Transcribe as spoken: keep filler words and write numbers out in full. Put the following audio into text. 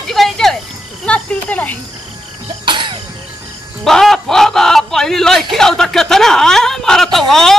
जीवाई जावे ना तुलते नहीं। बाप हो बाप, बहिनी लड़की आउ त केतना है मारत हो।